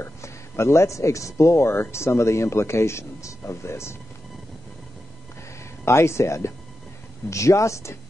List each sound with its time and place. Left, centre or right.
0.0 s speech: left
5.9 s speech: left